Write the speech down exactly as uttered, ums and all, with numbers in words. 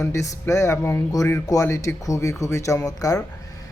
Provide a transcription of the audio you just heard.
Display এবং ঘড়ির quality খুবই খুবই চমৎকার।